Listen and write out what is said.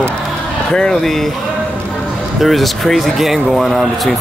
Apparently, there was this crazy game going on between